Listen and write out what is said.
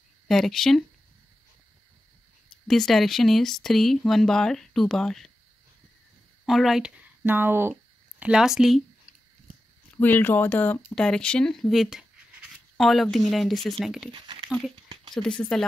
Direction. This direction is 3, 1 bar, 2 bar. All right, now lastly, we'll draw the direction with all of the Miller indices negative. Okay, so this is the